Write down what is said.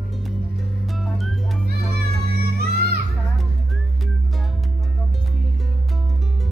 Panti Asuhan Besar yang berdomisili.